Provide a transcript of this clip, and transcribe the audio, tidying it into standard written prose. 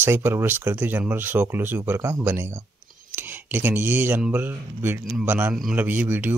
सही परवरिश करते जानवर 100 किलो से ऊपर का बनेगा। लेकिन ये जानवर बना मतलब ये वीडियो।